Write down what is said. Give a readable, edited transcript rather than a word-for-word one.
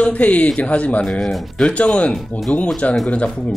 열정페이이긴 하지만은 열정은 뭐 누구 못지않은 그런 작품입니다.